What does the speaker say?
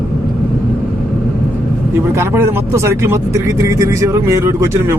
ఇప్పుడు కనపడేది మొత్తం సర్కిల్ మొత్తం తిరిగి తిరిగి తిరిగి చివరకు మెయిన్ రోడ్డుకి వచ్చిన మేము.